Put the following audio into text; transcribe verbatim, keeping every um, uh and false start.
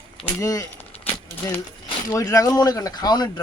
ওই যে যে ওই ড্রাগন মনে করেন না, খাওয়ানোর।